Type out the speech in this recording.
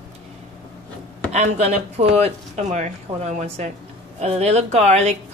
I'm gonna put, hold on one sec, a little garlic.